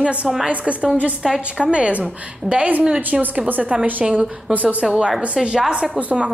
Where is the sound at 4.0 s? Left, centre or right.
Right.